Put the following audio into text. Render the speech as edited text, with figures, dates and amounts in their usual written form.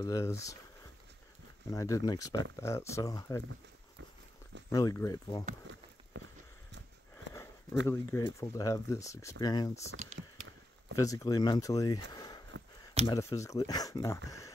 It is, and I didn't expect that, so I'm really grateful. Really grateful to have this experience, physically, mentally, metaphysically. No.